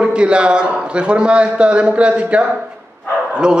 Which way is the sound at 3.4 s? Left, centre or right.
Centre.